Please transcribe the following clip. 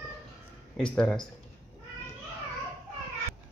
इस तरह से।